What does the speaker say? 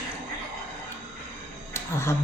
ಆಹಾ.